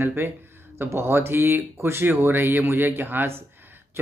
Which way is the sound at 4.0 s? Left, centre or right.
Right.